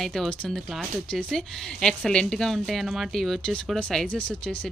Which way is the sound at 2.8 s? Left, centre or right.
Centre.